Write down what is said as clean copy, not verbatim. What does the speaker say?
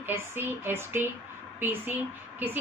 SC, ST, PC किसी।